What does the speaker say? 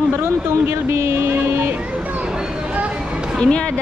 Beruntung Gilby. Ini ada.